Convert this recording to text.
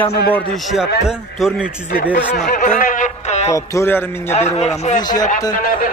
Kami bor deyishyapti. 4300 ga berishmabdi. Xo'p, 4,5 mingga berib yuboramiz deyishyapti.